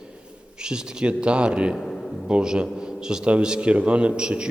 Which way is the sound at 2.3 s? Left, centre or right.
Centre.